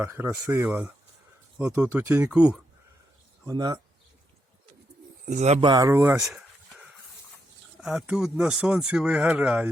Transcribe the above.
Красива. Отут у тіньку вона забарвилась. А тут на сонці вигорає.